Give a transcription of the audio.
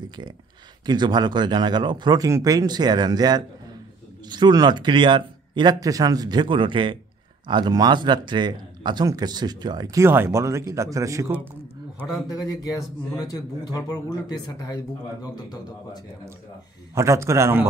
দিকে। কিন্তু ভালো করে জানা গেল, floating pains here and there, stool not clear, eructations, ঢেকুর ওঠে। আজ মাঝ রাত্রে আতঙ্কের সৃষ্টি হয়। কি হয় বলো দেখি, ডাক্তারের শিখুক। হঠাৎ দেখা যায় গ্যাস, মনে হচ্ছে বুক ধরপড় করলে প্রেশারটা হাই, বুক ধক ধক ধক ধক করছে। হঠাৎ করে আরম্ভ।